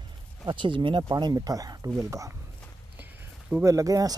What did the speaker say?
अच्छी ज़मीन है, पानी मीठा है ट्यूबवेल का, ट्यूबवेल लगे हैं।